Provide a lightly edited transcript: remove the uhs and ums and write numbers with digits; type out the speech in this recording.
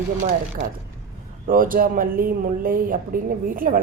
அதிகமாக இருக்காது. ரோஜா, மல்லி, முல்லை அப்படின்னு வீட்டில்.